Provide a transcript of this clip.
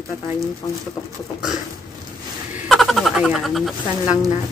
Pa tayong pang putok-putok. So, ayan. Buksan lang natin.